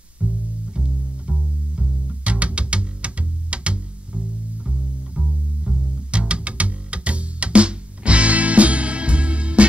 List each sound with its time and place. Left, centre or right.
0.2 s music: right
0.7 s bowed string instrument: right
6.1 s music: right